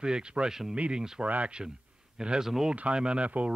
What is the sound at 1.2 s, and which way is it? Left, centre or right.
Speech, right.